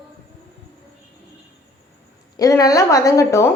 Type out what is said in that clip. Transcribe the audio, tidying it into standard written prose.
இது நல்லா வதங்கட்டும்.